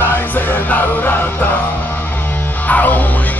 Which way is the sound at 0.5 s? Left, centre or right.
Left.